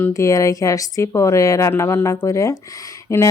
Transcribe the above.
দিয়ে রেখে আসছি। পরে রান্না বান্না করে।